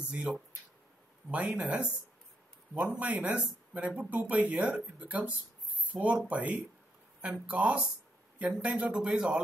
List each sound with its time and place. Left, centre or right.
0.1 s speech: centre